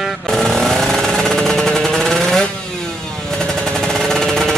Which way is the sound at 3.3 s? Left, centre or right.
Centre.